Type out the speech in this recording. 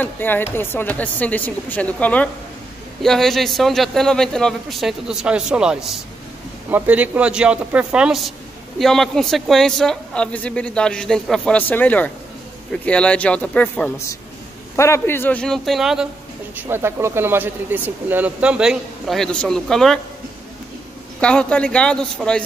Tem a retenção de até 65% do calor e a rejeição de até 99% dos raios solares. Uma película de alta performance e é uma consequência a visibilidade de dentro para fora ser melhor, porque ela é de alta performance. Para-brisa hoje não tem nada, a gente vai estar colocando uma G35 Nano também para redução do calor. O carro está ligado, os faróis.